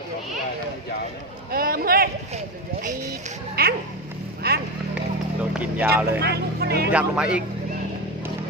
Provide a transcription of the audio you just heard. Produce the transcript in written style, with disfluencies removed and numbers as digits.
เออเฮ้ย ไอ้ อัง อัง โดนกินยาวเลย ยับลงมาอีก